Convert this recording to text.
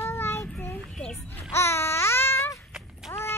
Like this. Ah.